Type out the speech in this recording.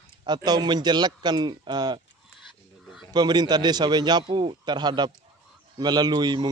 Atau menjelekkan pemerintah desa Wainyapu terhadap melalui.